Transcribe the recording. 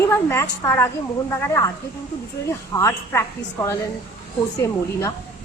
এবার ম্যাচ, তার আগে মোহনবাগানে আজকে কিন্তু literally hard practice করালেন হোসে মলিনা।